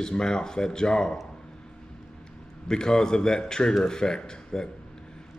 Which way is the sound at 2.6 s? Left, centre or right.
Centre.